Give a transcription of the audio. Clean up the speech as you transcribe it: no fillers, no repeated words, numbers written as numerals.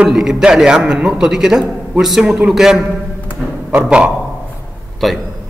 لي ابدأ لي يا عم النقطة دي كده وارسمه طوله كام؟ 4. طيب.